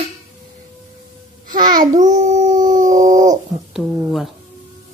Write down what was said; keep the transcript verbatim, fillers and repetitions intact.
Hadu. Betul.